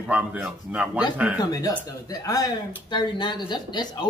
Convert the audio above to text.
Problems there. Not one time. That's coming up though. I am 39. That's old.